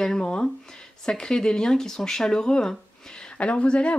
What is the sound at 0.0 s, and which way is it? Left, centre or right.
Speech, centre.